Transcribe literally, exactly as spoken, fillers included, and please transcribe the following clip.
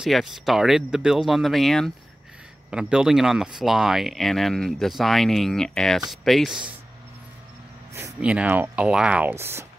See, I've started the build on the van, but I'm building it on the fly and then designing as space, you know, allows.